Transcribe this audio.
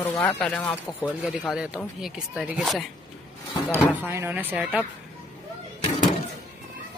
मुर्गा है, पहले मैं आपको खोल के दिखा देता हूँ ये किस तरीके से कर रखा है इन्होंने सेटअप।